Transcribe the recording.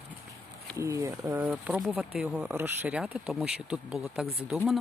І пробувати його розширяти, тому що тут було так задумано.